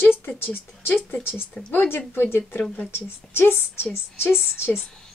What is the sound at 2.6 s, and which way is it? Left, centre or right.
Speech, centre.